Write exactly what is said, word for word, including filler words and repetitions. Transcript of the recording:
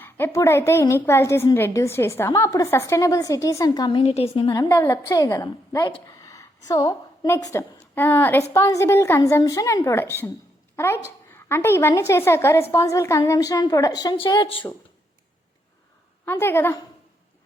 ఎప్పుడైతే ఇన్ఈక్వాలిటీస్ని రెడ్యూస్ చేస్తామో అప్పుడు sustainable cities and కమ్యూనిటీస్ని మనం డెవలప్ చేయగలం, right? So next, responsible consumption and production, right? అంటే ఇవన్నీ చేశాక responsible consumption and production చేయొచ్చు, అంతే కదా?